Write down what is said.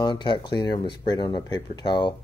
Contact cleaner, I'm going to spray it on a paper towel.